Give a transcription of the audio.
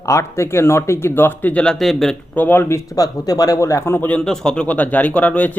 8 থেকে 9টি কি 10টি জেলাতে প্রবল বৃষ্টিপাত হতে পারে বলে এখনও পর্যন্ত সতর্কতা জারি করা রয়েছে।